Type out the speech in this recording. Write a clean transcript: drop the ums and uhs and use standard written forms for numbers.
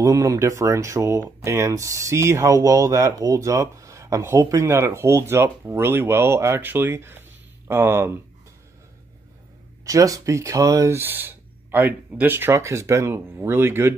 Aluminum differential and see how well that holds up. I'm hoping that it holds up really well, actually. Just because this truck has been really good.